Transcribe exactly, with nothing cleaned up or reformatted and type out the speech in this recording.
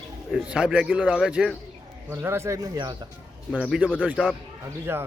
સાહેબ રેગ્યુલર આવે છે? વણઝારા સાહેબ નથી આવતા. બરાબર, બીજો બધો સ્ટાફ? આ બીજા.